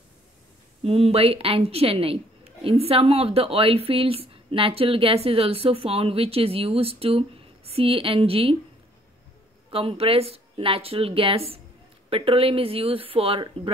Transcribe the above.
Mumbai and Chennai. In some of the oil fields, natural gas is also found, which is used to CNG, compressed natural gas. Petroleum is used for